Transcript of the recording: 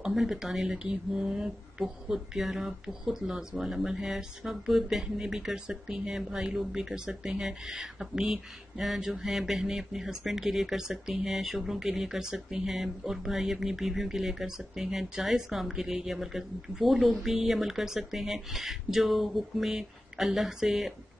अमल बताने लगी हूँ। बहुत प्यारा, बहुत लाजवाल अमल है। सब बहनें भी कर सकती हैं, भाई लोग भी कर सकते हैं। अपनी जो हैं बहनें अपने हस्बैंड के लिए कर सकती हैं, शोहरों के लिए कर सकती हैं और भाई अपनी बीवियों के लिए कर सकते हैं। जायज़ काम के लिए ये अमल कर, वो लोग भी ये अमल कर सकते हैं जो हुक्म अल्लाह से।